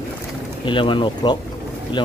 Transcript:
11 o'clock.